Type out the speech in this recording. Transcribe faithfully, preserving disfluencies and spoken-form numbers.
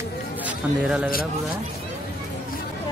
अंधेरा लग रहा है पूरा है।